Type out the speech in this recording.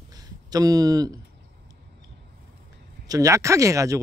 좀 약하게 해가지고.